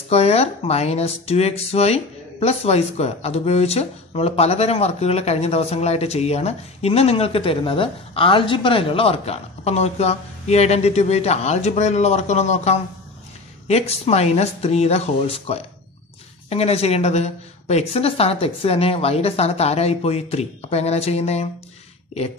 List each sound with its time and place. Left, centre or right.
0.1 s speech: left